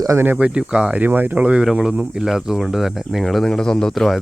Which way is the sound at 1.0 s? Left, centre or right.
Right.